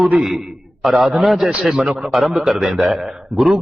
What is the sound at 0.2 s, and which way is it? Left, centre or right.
A man's voice, centre.